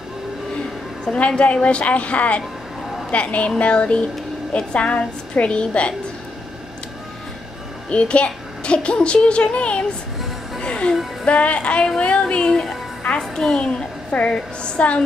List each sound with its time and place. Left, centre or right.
1.1 s a woman's voice: left
7.9 s a child's voice: left; by 13.6 s centre
13.6 s a child's voice: left